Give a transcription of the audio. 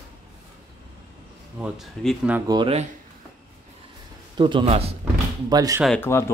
Вот, вид на горы. Тут у нас большая кладовка.